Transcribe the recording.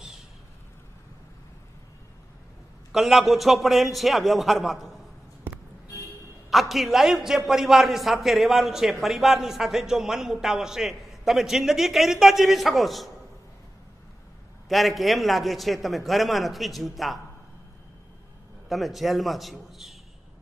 કલાક ઓછો પડે એમ છે આ વ્યવહારમાં તો. આખી લાઈફ જે પરિવારની સાથે રહેવાનું છે, પરિવારની સાથે જો મન મુટાવ હશે, તમે જિંદગી કઈ રીતના જીવી શકો છો? ક્યારેક એમ લાગે છે તમે ઘરમાં નથી જીવતા, તમે જેલમાં જીવો છો.